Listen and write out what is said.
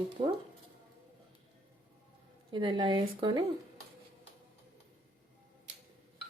ఉప్పు ఇది ఇలా వేసుకొని.